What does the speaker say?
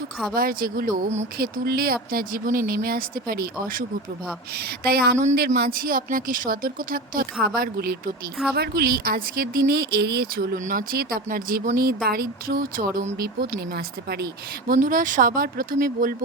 খাবার যেগুলো মুখে তুললে আপনার জীবনে নেমে আসতে পারে অশুভ প্রভাব। তাই আনন্দের মাঝে আপনাকে সতর্ক থাকতে হবে খাবারগুলির প্রতি। খাবারগুলি আজকের দিনে এড়িয়ে চলুন, নচেত আপনার জীবনে দারিদ্র চরম বিপদ নেমে আসতে পারে। বন্ধুরা, সবার প্রথমে বলবো।